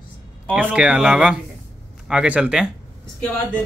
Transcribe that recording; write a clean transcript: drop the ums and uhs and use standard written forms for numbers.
इसके अलावा आगे चलते हैं। इसके बाद।